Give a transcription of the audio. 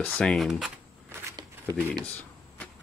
The same for these.